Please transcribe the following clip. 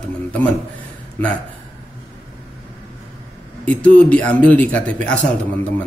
Teman-teman. Nah, itu diambil di KTP asal teman-teman.